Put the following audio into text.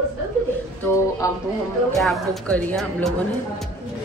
तो अब हम कैब बुक करी है हम लोगों ने।